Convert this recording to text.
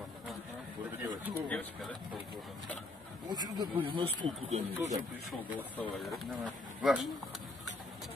Девочка, да? Вот сюда, блин, на стул куда-нибудь. Тоже пришел голосовать, да? Давай. Ваш.